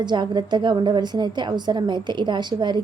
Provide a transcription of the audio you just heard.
జాగ్రత్తగా ఉండవలసిన అయితే అవసరమైతే ఈ రాశి వారికి.